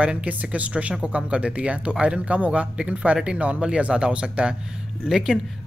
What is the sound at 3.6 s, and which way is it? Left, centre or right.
Speech, right.